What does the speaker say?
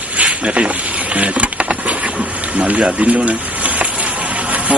වැටේ. මල්ලි අදින්න ඕනේ.